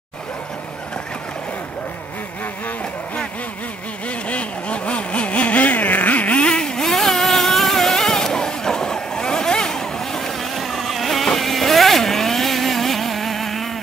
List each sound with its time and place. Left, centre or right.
4.3 s a sound: left
6.4 s vehicle: centre
10.5 s vehicle: centre